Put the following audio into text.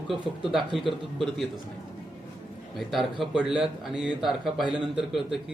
फक्त दाखल करतात, परत येतच नाही. म्हणजे तारखा पडल्यात आणि तारखा पाहिल्यानंतर कळतं की.